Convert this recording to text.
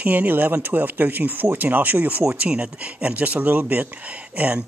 10, 11, 12, 13, 14. I'll show you 14 in just a little bit. And